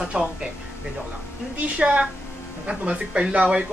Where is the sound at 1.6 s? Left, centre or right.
Right.